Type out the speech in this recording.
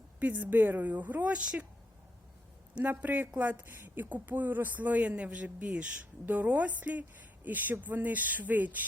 Підзбирую гроші, наприклад, і купую рослини вже більш дорослі, і щоб вони швидше.